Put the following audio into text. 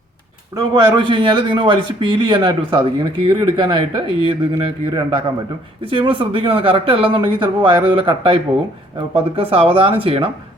ഇവിടെ നമുക്ക് വയർ വെച്ച് കഴിഞ്ഞാൽ ഇതിങ്ങനെ വലിച്ച് പീൽ ചെയ്യാനായിട്ട് സാധിക്കും. ഇങ്ങനെ കീറി എടുക്കാനായിട്ട് ഇതിങ്ങനെ കീറി ഉണ്ടാക്കാൻ പറ്റും. ഇത് ചെയ്യുമ്പോൾ ശ്രദ്ധിക്കണം, കറക്റ്റ് അല്ലെന്നുണ്ടെങ്കിൽ ചിലപ്പോൾ വയർ ഇതുപോലെ കട്ടായി പോകും. പതുക്കെ സാവധാനം ചെയ്യണം.